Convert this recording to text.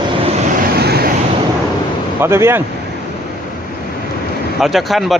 พอตะเวียง เอาจักคันบ่